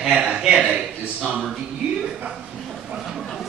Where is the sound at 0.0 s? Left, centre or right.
Centre.